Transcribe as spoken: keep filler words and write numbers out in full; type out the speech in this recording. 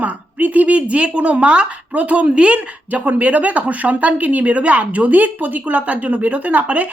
মা, পৃথিবীর যে কোনো মা প্রথম দিন যখন বেরোবে তখন সন্তানকে নিয়ে বেরোবে, আর যদি প্রতিকূলতার জন্য বেরোতে না পারে।